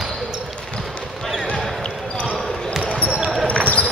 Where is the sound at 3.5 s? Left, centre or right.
Left.